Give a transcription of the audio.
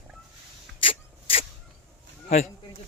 Hay.